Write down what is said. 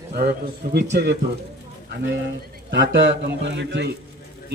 सर्वांना शुभेच्छा देतो आणि टाटा कंपनीचे.